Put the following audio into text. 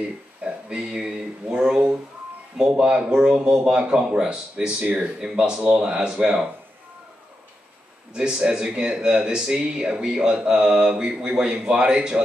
The World Mobile Congress this year in Barcelona as well. This, as you can see, we were invited to.